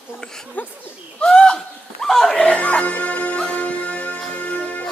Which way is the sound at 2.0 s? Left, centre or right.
Centre.